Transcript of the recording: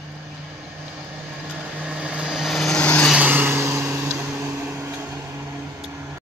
(no speech)